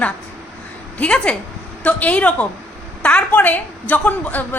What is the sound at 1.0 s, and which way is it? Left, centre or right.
A woman's voice, centre.